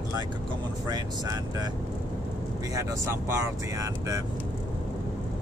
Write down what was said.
Like common friends, and we had some party and.